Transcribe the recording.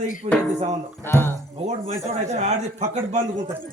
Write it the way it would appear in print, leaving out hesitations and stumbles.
ఇప్పుడు సంబంధం. మొగోడు మంచోడు అయితే ఆడిది పక్కటి బందుకుంటుంది.